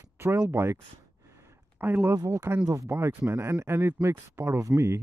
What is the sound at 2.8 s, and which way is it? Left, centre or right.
Speech, right.